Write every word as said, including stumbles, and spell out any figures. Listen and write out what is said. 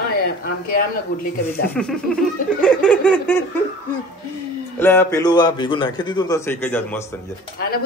આમ કે આમ ને ગુડલી કે દામ. એટલે આ પેલું આ ભેગું નાખી દીધું ને તો શેકાઈ જાત મસ્ત યાર. આને.